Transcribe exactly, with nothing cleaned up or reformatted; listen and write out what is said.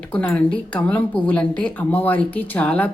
పెట్టుకున్నానండి. కమలం పువ్వులంటే అమ్మవారికి చాలా.